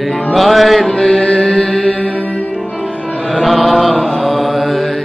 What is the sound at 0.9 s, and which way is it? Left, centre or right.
Music, left.